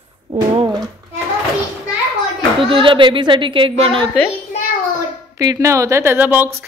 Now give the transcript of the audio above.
ओ, तू तुझ्या बेबीसाठी केक बनवते? पीठ नाही होत आहे त्याचा बॉक्स.